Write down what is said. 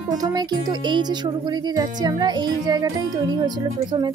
প্রথমে কিন্তু এই যে সরু গলি দিয়ে যাচ্ছি আমরা, এই জায়গাটাই তৈরি হয়েছিল প্রথমে।